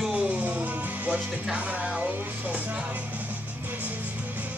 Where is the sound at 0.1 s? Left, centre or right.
Right.